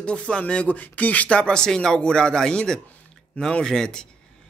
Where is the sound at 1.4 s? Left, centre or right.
Centre.